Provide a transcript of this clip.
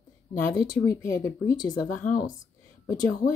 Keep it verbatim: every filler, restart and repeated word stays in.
neither to repair the breaches of the house. But Jehoiakim